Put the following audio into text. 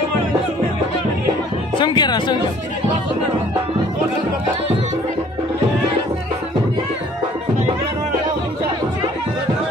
ಸುಮ್ಕಿರ ಸುಮ್ಕಿರ.